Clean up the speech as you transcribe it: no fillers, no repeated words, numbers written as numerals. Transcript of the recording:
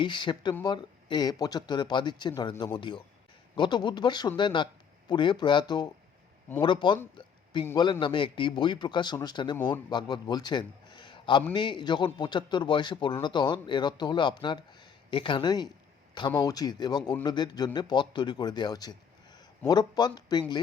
এই সেপ্টেম্বর 75-এ পা দিচ্ছেন নরেন্দ্র মোদীও। গত বুধবার সন্ধ্যায় নাগপুরে প্রয়াত মোরোপন্ত পিঙ্গলের নামে একটি বই প্রকাশ অনুষ্ঠানে মোহন ভাগবত বলছেন, আপনি যখন 75 বয়সে পরিণত হন, এর অর্থ হলো আপনার এখানেই থামা উচিত এবং অন্যদের জন্য পথ তৈরি করে দেওয়া উচিত। মোরোপন্ত পিঙ্গলে।